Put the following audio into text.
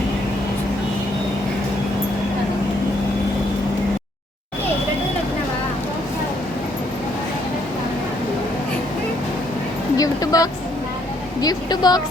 Gift box, gift box.